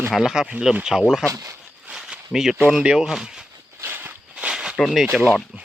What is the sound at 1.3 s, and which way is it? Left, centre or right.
Speech, right.